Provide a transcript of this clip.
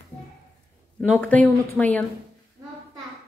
Noktayı unutmayın. Nokta.